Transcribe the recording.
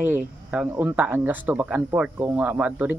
Ang unta ang gasto back and forth kung moadto.